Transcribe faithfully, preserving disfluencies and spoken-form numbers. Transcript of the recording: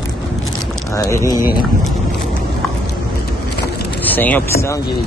Aí, sem opção de,